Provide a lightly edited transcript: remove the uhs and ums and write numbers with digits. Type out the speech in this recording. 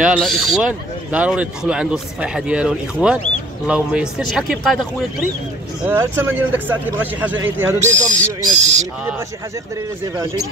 يلا الاخوان ضروري تدخلوا عنده الصفيحه ديالو الاخوان، اللهم يسر. شحال كيبقى هذا خويا ال prix؟ الثمن ديالهم داك الساعة اللي بغى شي حاجة يعيط لي، هادو déjà مبيوعين هادشي، ولكن اللي بغى شي حاجة يقدر يريزيرفيها.